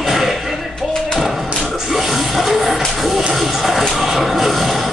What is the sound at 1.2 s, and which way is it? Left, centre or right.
Thump, centre.